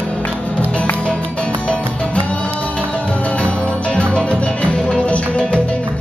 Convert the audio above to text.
(no speech)